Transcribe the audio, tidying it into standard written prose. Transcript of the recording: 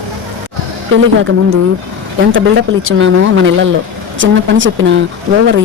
పెళ్లి కాక ముందు ఎంత బిల్డప్లు ఇచ్చున్నామో మన ఇళ్లల్లో. చిన్న పని చెప్పినా ఓవర్.